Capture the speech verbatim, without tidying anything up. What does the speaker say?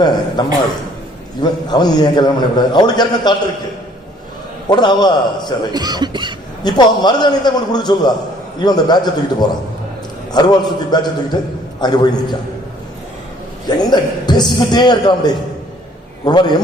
நம்ம ஆள். இவன் அவன் ஏன் கல்யாணம் பண்ணக்கூடாது? அவளுக்கு ஏற்கனவே தாட்டு இருக்கு. உடனே அவ சரி, இப்போ மருதாணி தான் கொண்டு கொடுக்க சொல்லுவா. இவன் அந்த பேட்சை தூக்கிட்டு போறான். அருவாள் சுத்தி பேட்சை தூக்கிட்டு அங்க போய் நிற்கான். என்ன பேசிக்கிட்டே இருக்கான். டேய், ஒரு மாதிரி.